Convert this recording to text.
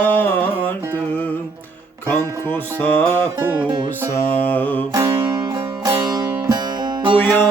Kan kusa kusa.